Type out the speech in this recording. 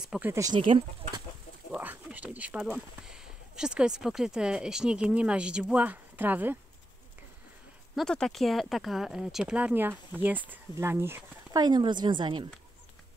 Pokryte śniegiem. O, jeszcze gdzieś padłam. Wszystko jest pokryte śniegiem, nie ma źdźbła trawy. No to taka cieplarnia jest dla nich fajnym rozwiązaniem.